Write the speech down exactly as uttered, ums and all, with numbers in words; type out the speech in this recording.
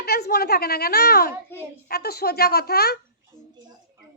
Tense মনে থাকে না কেন? এত সোজা কথা।